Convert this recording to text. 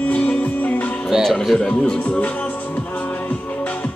I ain't trying to hear that music, dude.